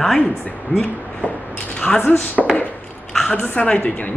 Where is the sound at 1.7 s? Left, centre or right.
Centre.